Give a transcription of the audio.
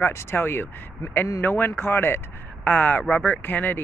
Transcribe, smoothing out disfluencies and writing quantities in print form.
Forgot to tell you, and no one caught it. Robert Kennedy.